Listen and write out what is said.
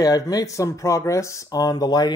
I've made some progress on the lighting.